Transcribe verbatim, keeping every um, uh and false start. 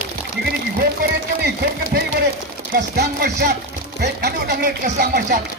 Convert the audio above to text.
Ikini ki gon baret kami gon kenthei baret kas dang marsat pek anu dang ret kas dang marsat.